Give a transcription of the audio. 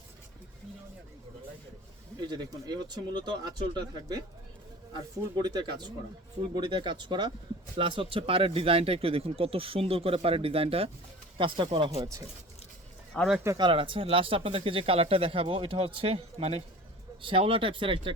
এই যে দেখুন, এই হচ্ছে মূলত আঁচলটা থাকবে, আর ফুল বডিতে কাজ করা, ফুল বডিতে কাজ করা। প্লাস হচ্ছে পাড়ের ডিজাইনটা একটু দেখুন, কত সুন্দর করে পাড়ের ডিজাইনটা কাজটা করা হয়েছে। আরও একটা কালার আছে, লাস্ট আপনাদেরকে যে কালারটা দেখাবো এটা হচ্ছে মানে শ্যাওলা টাইপসের একটা।